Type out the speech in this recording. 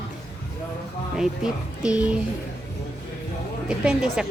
May 50. Depende sa